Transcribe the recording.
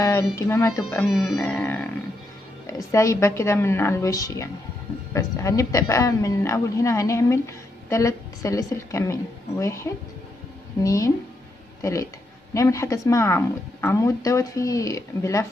الكمامة تبقى سايبة كده من على الوش يعني. بس هنبدأ بقى من أول هنا، هنعمل 3 سلاسل كمان، 1 2 3. نعمل حاجة اسمها عمود. عمود دوت فيه بلفة.